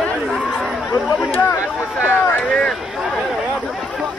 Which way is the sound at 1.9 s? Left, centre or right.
Left.